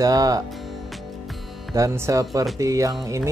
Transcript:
Dan seperti yang ini.